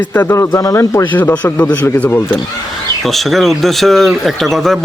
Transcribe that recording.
বিস্তারিত জানালেন, পরিশেষে দর্শকদের উদ্দেশ্যে কিছু বলতেন। দর্শকের উদ্দেশ্যে একটা কথা।